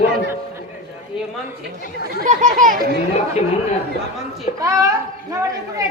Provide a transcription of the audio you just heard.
कोण? हे मागचे. मी मागचे म्हणून. हा, मागचे. का हो? नवरदेव कुठे?